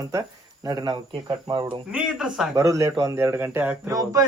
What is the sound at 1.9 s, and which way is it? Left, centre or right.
A man's voice, centre.